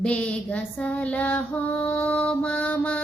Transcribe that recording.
ಬೇಗ ಸಲಹೋ ಮಮ.